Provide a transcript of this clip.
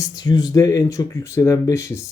BIST 100'de en çok yükselen 5 hisse.